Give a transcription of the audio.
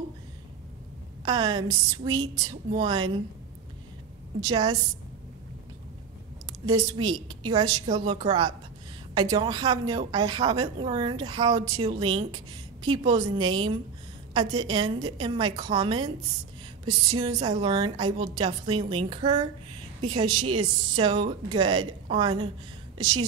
Sweet one just this week. You guys should go look her up. I haven't learned how to link people's name at the end in my comments, but as soon as I learn, I will definitely link her because she is so good on, she's